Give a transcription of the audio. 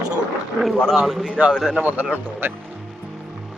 ഒരുപാട് ആളുകൾ ഈ രാവിലെ തന്നെ വന്നിട്ടുണ്ട് അവിടെ.